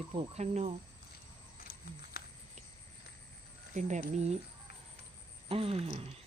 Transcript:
ปลูกข้างนอก เป็นแบบนี้